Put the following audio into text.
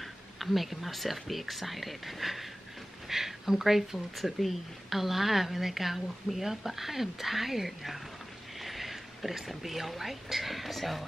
I'm making myself be excited. I'm grateful to be alive and that God woke me up, but I am tired, y'all. But it's gonna be all right. So.